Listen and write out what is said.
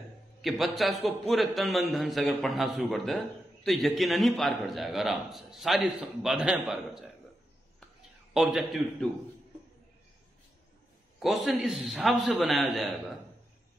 कि बच्चा इसको पूरे तन मन धन से अगर पढ़ना शुरू कर दे तो यकीनन ही पार कर जाएगा, आराम से सारी बाधाएं पार कर जाएगा। ऑब्जेक्टिव 2, क्वेश्चन इस हिसाब से बनाया जाएगा।